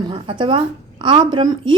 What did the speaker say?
ಅಥವಾ ಈ.